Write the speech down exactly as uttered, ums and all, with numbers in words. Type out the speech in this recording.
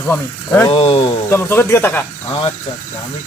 আমি। ও। তুই আমার চোখের দিকে তাকা। আচ্ছা আচ্ছা, আমি।